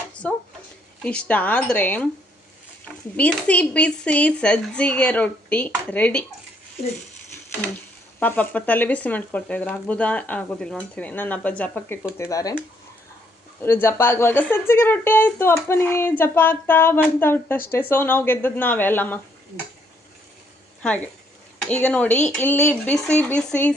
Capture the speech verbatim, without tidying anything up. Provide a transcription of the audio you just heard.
So ಇಷ್ಟ ಆದರೆ ಬಿಸಿ ಬಿಸಿ ಸಜ್ಜಿಗೆ ರೊಟ್ಟಿ ರೆಡಿ. ಪಾಪ ಅಪ್ಪ ತಲೆ ಬಿಸಿ ಮಾಡ್ಕೊಳ್ತಾ ಇದ್ರು, ಆಗ್ಬೋದಾ ಆಗೋದಿಲ್ವ ಅಂಥೇಳಿ. ನನ್ನಪ್ಪ ಜಪಕ್ಕೆ ಕೂತಿದ್ದಾರೆ. ಜಪ ಆಗುವಾಗ ಸಜ್ಜಿಗೆ ರೊಟ್ಟಿ ಆಯಿತು, ಅಪ್ಪನಿಗೆ ಜಪ ಆಗ್ತಾ ಬಂತ ಉಂಟಷ್ಟೇ. ಸೊ ನಾವು ಗೆದ್ದದ್ದು ನಾವೇ ಅಲ್ಲಮ್ಮ. ಹಾಗೆ ಈಗ ನೋಡಿ ಇಲ್ಲಿ ಬಿಸಿ ಬಿಸಿ.